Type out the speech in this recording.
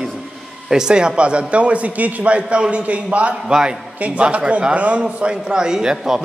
É isso aí, rapaziada. Então esse kit vai estar o link aí embaixo. Vai. Quem quiser tá comprando, só entrar aí. E é top.